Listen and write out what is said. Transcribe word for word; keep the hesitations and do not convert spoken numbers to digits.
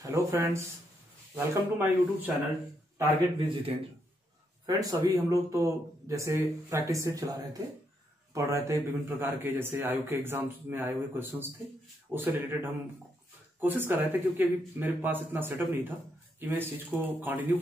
Hello friends, welcome to my YouTube channel Target with Jitendra. Friends, अभी हम लोग तो जैसे प्रैक्टिस सेट चला रहे थे, पढ़ रहे थे विभिन्न प्रकार के, जैसे आयोग के एग्जाम्स में आए हुए क्वेश्चंस थे, उससे रिलेटेड हम कोशिश कर रहे थे, क्योंकि अभी मेरे पास इतना सेटअप नहीं था कि मैं इस चीज को कंटिन्यू।